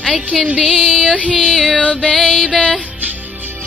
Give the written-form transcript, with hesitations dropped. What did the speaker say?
I can be your hero, baby.